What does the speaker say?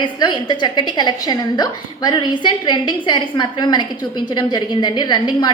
లో ఎంత చక్కటి కలెక్షన్ ఉందో. వారు రీసెంట్ ట్రెండింగ్ శారీస్ మాత్రమే మనకి చూపించడం జరిగిందండి. రన్నింగ్.